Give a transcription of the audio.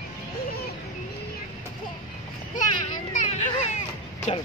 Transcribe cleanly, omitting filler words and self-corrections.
चल।